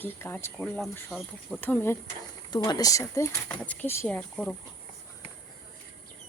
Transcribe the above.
কি কাজ করলাম সর্বপ্রথমে তোমাদের সাথে আজকে শেয়ার করব।